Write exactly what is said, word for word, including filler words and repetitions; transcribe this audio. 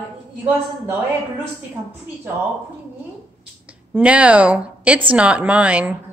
이것은 너의 glue stick한 풀이죠. 풀이니? No, it's not mine.